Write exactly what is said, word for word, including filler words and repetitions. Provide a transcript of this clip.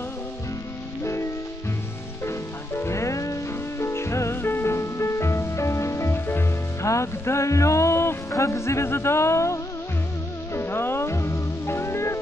А вечер так далек, как звезда.